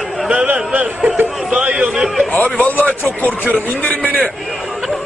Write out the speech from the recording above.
Ver ver ver. Daha iyi oluyor. Abi vallahi çok korkuyorum. İndirin beni.